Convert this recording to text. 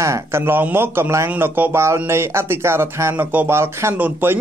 កន្លងមកកម្លាំងនគរបាលនៃអធិការដ្ឋាននគរបាលខណ្ឌដូនពេញ។